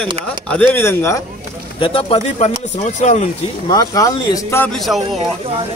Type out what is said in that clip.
అదేవిధంగా గత 10-12 సంవత్సరాల నుంచి మా కాలనీ ఎస్టాబ్లిష్.